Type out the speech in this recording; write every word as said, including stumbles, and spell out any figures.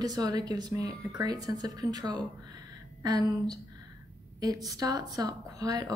Disorder gives me a great sense of control, and it starts up quite